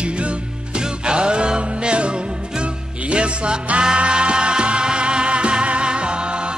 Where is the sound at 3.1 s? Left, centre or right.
Right.